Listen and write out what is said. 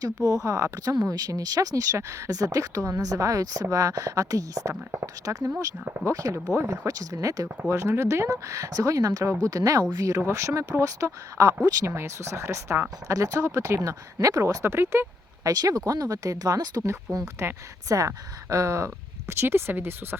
В Бога, а при цьому ще нещасніше за тих, хто називають себе атеїстами. Тож так не можна. Бог є любов, Він хоче звільнити кожну людину. Сьогодні нам треба бути не увірувавшими просто, а учнями Ісуса Христа. А для цього потрібно не просто прийти, а ще виконувати два наступних пункти. Це вчитися від Ісуса.